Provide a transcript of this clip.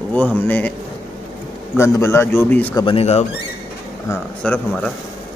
वो हमने गंद बला जो भी इसका बनेगा अब, हाँ सरफ हमारा।